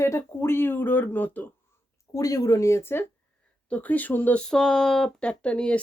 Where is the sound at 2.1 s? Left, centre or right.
Left.